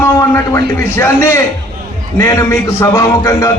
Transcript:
అన్నటువంటి విషయాన్ని నేను మీకు సభాముఖంగా.